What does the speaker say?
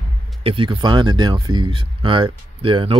If you can find the damn fuse. All right. Yeah, no.